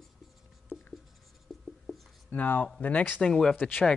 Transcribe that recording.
Now, the next thing we have to check